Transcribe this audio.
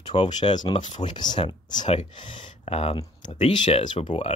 12 shares, and I'm up 40%. So these shares were bought at